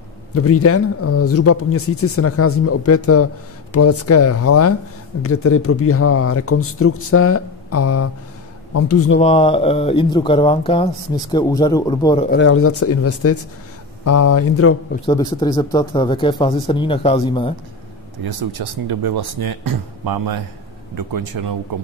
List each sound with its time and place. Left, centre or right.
0.3 s speech: left
9.2 s speech: centre
12.4 s speech: left
15.0 s speech: centre
18.2 s speech: right